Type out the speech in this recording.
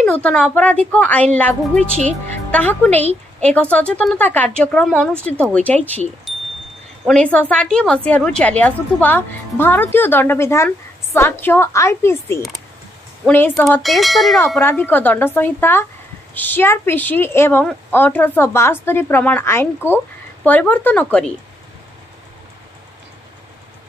ନୂତନ ଅପରାଧିକ ଆଇନ ଲାଗୁ ହୋଇଛି, ତାହାକୁ ନେଇ ଏକ ସଚେତନତା କାର୍ଯ୍ୟକ୍ରମ ଅନୁଷ୍ଠିତ ହୋଇଯାଇଛି। 1960 ମସିହାରୁ ଚାଲି ଆସୁଥିବା ଭାରତୀୟ ଦଣ୍ଡବିଧାନ ସାକ୍ଷ୍ୟ ଆଇପିସି, 1973ର ଅପରାଧିକ ଦଣ୍ଡ ସଂହିତା ସିଆରପିସି ଏବଂ 1872 ପ୍ରମାଣ ଆଇନକୁ ପରିବର୍ତ୍ତନ କରି।